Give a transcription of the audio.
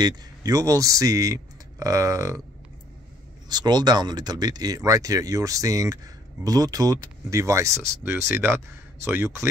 You will see, scroll down a little bit, right here, you're seeing Bluetooth devices. Do you see that? So you click.